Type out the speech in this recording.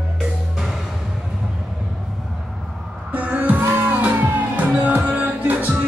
Na hora que eu te